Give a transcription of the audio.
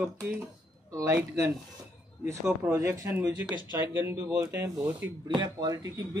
की light gun, जिसको projection music strike gun भी बोलते हैं, बहुत ही बढ़िया क्वालिटी की।